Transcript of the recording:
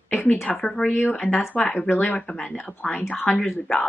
It can be tougher for you, and that's why I really recommend applying to hundreds of jobs.